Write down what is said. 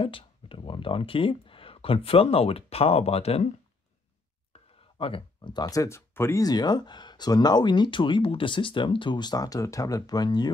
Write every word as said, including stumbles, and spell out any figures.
With the volume down key. Confirm now with the power button. Okay, and that's it. Pretty easy, huh? So now we need to reboot the system to start the tablet brand new.